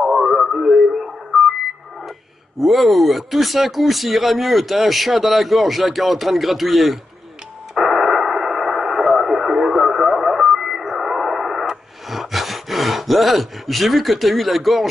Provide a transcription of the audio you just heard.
Wow, tous un coup, ça ira mieux. T'as un chat dans la gorge là qui est en train de gratouiller. Là, j'ai vu que t'as eu la gorge.